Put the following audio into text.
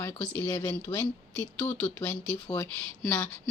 Marcos 11:22-24 na.